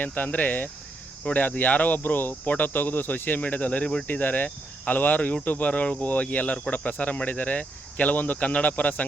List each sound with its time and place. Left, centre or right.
0.0 s speech: left